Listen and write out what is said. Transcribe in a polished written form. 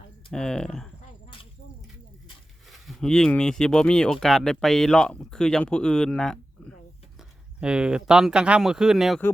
เออ ยิ่งนี่สิบ่มีโอกาสได้ไปเลาะคืออย่างผู้อื่นนะ เออ ตอนกลางค่ำกลางคืนเนี่ยคือ